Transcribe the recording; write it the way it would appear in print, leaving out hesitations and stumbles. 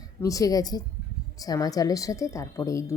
মিশে গেছে শ্যামা চালের সাথে। তারপরে এই।